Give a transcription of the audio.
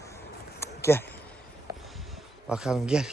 Gel. Bakalım gel.